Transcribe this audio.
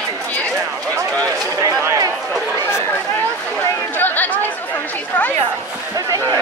Thank you. Do you want that cheese or some cheese fries?